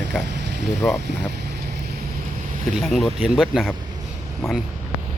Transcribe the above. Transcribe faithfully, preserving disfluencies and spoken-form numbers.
ยากาศโดยรอบนะครับ ขึ้นหลังรถเห็นเบิดนะครับ มัน